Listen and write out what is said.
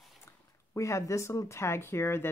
We have this little tag here that